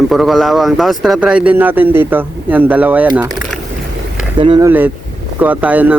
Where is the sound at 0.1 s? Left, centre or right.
Centre.